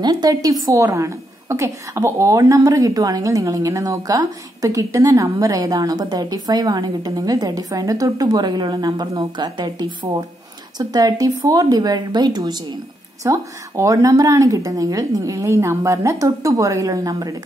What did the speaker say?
34 ആണ്. ഓക്കെ, അപ്പോൾ odd number കിട്ടുവാണെങ്കിൽ നിങ്ങൾ ഇങ്ങനെ നോക്കുക. ഇപ്പൊ കിട്ടുന്ന നമ്പർ ഏതാണോ, ഇപ്പൊ 35 ആണ് കിട്ടുന്നെങ്കിൽ 35-ന്റെ തൊട്ടു പുറകിലുള്ള നമ്പർ നോക്കുക, 34. So 34 divided by 2 ചെയ്യുന്നു. So odd number ആണ് കിട്ടുന്നെങ്കിൽ നിങ്ങൾ ഈ നമ്പറിന്റെ തൊട്ടു പുറകിലുള്ള നമ്പർ എടുക്കുക.